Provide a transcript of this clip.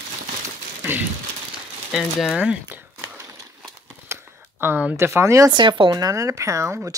And then, they're finally on sale for $9 a pound, which